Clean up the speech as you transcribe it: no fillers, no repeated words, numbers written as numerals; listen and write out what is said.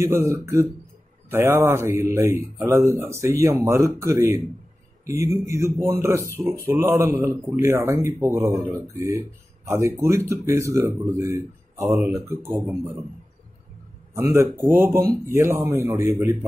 செய்வதற்கு தயாராக இல்லை அல்லது செய்ய மறுக்கிறேன், இது போன்ற சொல்லாடல்களுக்குள்ளே அடங்கி போகிறவர்களுக்கு அதை குறித்து பேசுகிற பொழுது அவர்களுக்கு கோபம் வரும். அந்த கோபம் இயலாமையினுடைய வெளிப்பாடு.